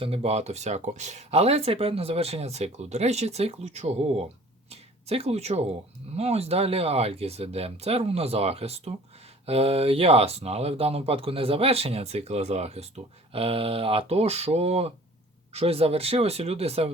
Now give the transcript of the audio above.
Небагато всякого. Але це певне завершення циклу. До речі, циклу чого? Циклу чого? Ну, ось далі Альгіз іде. Це руна захисту. Ясно, але в даному випадку не завершення цикла захисту, а то, що щось завершилося, люди.